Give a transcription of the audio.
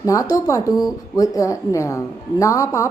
నాతో పాటు నా పాప.